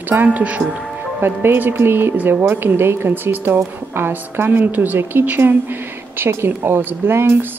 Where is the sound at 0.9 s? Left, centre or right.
Right.